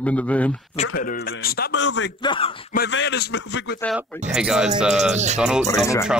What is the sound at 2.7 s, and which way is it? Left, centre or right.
A man's voice, left.